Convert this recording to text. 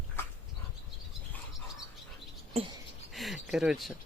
Коротше.